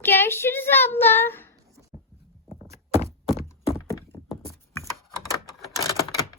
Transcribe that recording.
Görüşürüz abla.